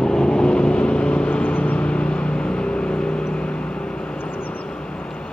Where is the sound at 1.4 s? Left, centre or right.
Left.